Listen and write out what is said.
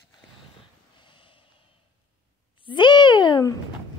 Zoom.